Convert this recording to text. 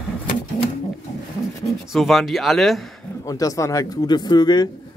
So waren die alle und das waren halt gute Vögel.